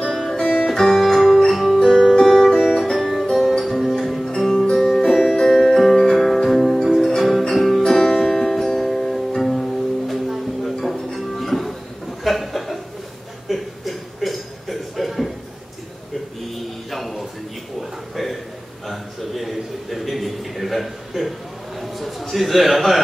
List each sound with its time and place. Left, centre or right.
0.3 s music: centre
1.0 s music: centre
2.6 s music: centre
12.2 s chuckle: centre
13.5 s a sound: centre
16.9 s a sound: centre